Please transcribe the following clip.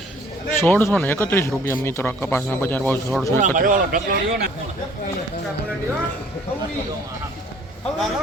1631 રૂપિયા મિત્રો, આ કપાસના બજાર ભાવ 1631.